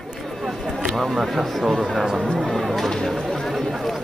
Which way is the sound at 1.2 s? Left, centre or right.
Centre.